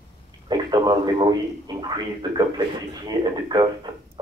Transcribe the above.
External memory increase the complexity and the cost.